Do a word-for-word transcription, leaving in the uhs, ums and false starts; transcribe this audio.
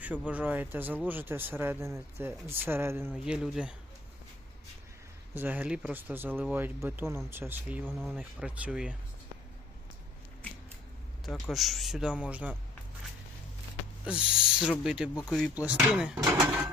Що бажаєте, заложити всередину, всередину. Є люди, взагалі просто заливають бетоном це все, і воно у них працює. Також сюди можна зробити бокові пластини.